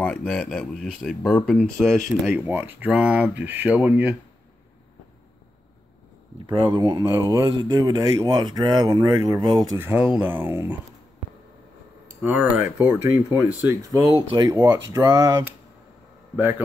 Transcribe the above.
Like that. That was just a burping session, 8 watts drive, just showing you. You probably want to know, what does it do with the 8 watts drive on regular voltage? Hold on. All right, 14.6 volts, 8 watts drive. Back